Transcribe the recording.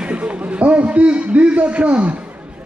Auch dieser Kampf.